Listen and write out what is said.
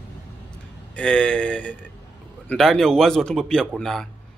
Ndani ya uwazi wa tumbo pia kuna.